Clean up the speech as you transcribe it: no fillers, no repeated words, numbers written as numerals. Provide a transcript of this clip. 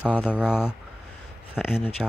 Father Ra for energizing.